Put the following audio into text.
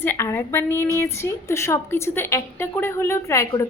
আর একবার নিয়ে নিয়েছি। তো সব কিছুতে একটা করে হলেও ট্রাই করে।